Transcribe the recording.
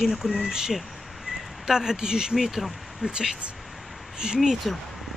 جينا كلهم مشاو. الدار عندي 2 متر لتحت، 2 متر.